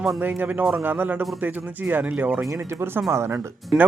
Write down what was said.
വന്നു കഴിഞ്ഞാൽ പിന്നെ ഉറങ്ങാന്നല്ലാണ്ട് പ്രത്യേകിച്ചൊന്നും ചെയ്യാനില്ല. ഉറങ്ങി എണീറ്റപ്പോൾ ഒരു സമാധാനമുണ്ട്. പിന്നെ.